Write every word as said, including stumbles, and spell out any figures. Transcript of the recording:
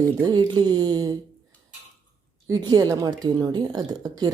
ಇದು ಇಡ್ಲಿ ಇಡ್ಲಿ ಎಲ್ಲ ಮಾಡ್ತೀವಿ ನೋಡಿ, ಅದು ಅಕ್ಕಿ.